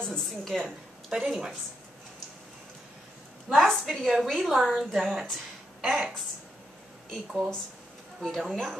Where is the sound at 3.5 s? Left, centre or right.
Centre.